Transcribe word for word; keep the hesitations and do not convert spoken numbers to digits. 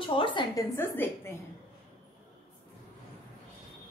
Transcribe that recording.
कुछ और सेंटेंसेस देखते हैं।